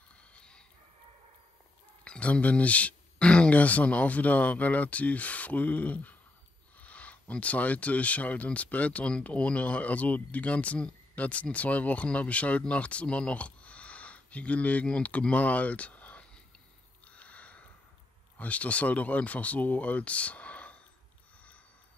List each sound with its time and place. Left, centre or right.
0.2 s a sound: left
2.0 s speech: left
17.0 s sniff: left
18.4 s speech: left